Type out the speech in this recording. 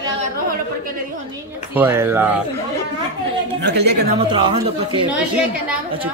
La agarró solo porque le dijo niña. Juela. No es que el día que andamos trabajando, pues que. No, el día que andábamos.